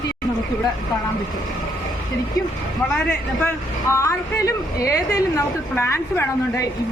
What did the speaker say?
നമുക്കിവിടെ കാണാൻ പറ്റും. ശരിക്കും വളരെ, ഇപ്പം ആർക്കെങ്കിലും ഏതെങ്കിലും നമുക്ക് പ്ലാന്റ്സ് വേണമെന്നുണ്ടെങ്കിൽ.